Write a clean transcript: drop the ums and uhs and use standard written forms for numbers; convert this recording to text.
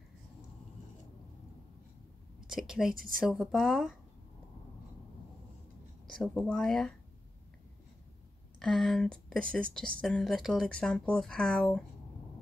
Reticulated silver bar, silver wire, and this is just a little example of how